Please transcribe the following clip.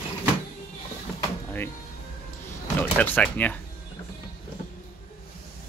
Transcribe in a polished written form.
Đấy. Nội thất sạch nha.